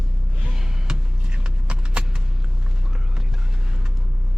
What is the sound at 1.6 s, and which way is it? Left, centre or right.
Clip-clop, right.